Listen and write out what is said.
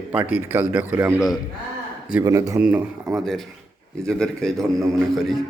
পাটির কাজটা করে আমরা জীবনে ধন্য, আমাদের নিজেদেরকেই ধন্য মনে করি।